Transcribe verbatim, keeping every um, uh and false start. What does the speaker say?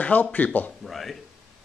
Help people. Right.